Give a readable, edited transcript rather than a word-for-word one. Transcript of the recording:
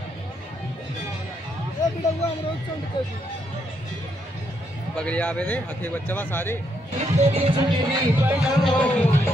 बगलिया आवे दे हथे बच्चा सारे।